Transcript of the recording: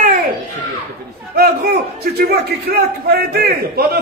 Ah gros, si tu vois qu'il claque, va aider. Pas de